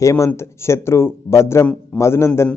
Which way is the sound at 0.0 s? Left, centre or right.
Left.